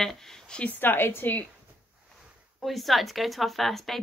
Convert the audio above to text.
We started to go to our first baby.